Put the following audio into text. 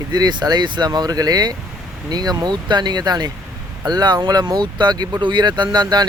இத்ரீஸ் அலைஹிஸ்ஸலாம் அவர்களே, நீங்கள் மௌத்தா நீங்கள் தானே, அல்லாஹ் அவங்கள மௌத்தாக்கி போட்டு உயிரை தந்தான் தானே.